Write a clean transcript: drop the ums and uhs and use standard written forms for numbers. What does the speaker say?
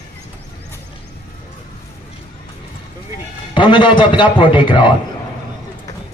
9వ జతగా పోటీకి రావాలి.